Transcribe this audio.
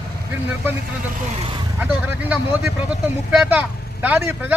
వీరిని నిర్బంధించడం జరుగుతుంది. అంటే ఒక రకంగా మోదీ ప్రభుత్వం ముప్పేట దాడి ప్రజా.